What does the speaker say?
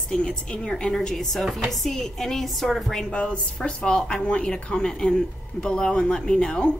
It's in your energy. So if you see any sort of rainbows, first of all, I want you to comment in below and let me know.